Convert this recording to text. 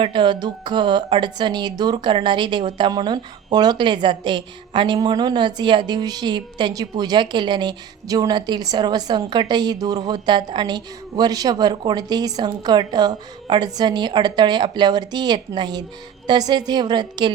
दुःख, अडचणी दूर करणारी देवता म्हणून ओळखले जाते आणि म्हणूनच या दिवशी त्यांची पूजा केल्याने जीवनातील सर्व संकटही दूर होतात आणि वर्षभर कोणतेही संकट, अडचणी, अडथळे आपल्यावरती येत नाहीत. तसेच हे व्रत केले.